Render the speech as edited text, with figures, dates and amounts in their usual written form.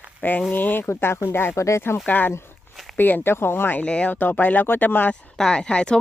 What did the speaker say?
แปลงนี้คุณตาคุณยายก็ได้ทำการ เปลี่ยนเจ้าของใหม่แล้ว ต่อไปเราก็จะมาถ่ายชม